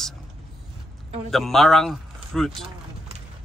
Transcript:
The marang fruit.